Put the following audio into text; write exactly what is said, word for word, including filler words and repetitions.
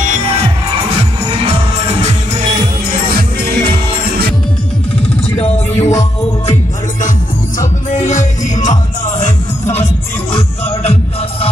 चिराग युवाओं की धड़कन, सबने यही माना है, समस्तीपुर का डंका।